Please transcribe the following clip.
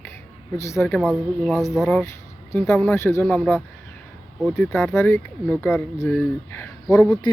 25 তারিখে মাছ মাছ ধরার চিন্তা ভাবনা, সেজন্য আমরা অতি তাড়াতাড়ি নৌকার যেই পরবর্তী।